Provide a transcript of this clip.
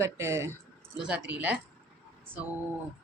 பட்டு லூஸாக தெரியல. ஸோ.